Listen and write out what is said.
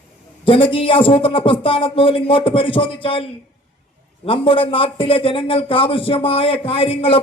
ജനകീയാസൂത്രണ പ്രസ്ഥാനം മുതൽ ഇങ്ങോട്ട് പരിശോധിച്ചാൽ നമ്മുടെ നാട്ടിലെ ജനങ്ങൾക്ക് ആവശ്യമായ കാര്യങ്ങളൊക്കെ.